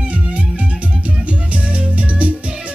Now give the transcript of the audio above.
(no speech)